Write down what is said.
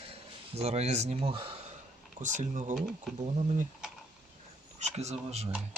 Зараз я зніму косильну головку, бо вона мені трошки заважає.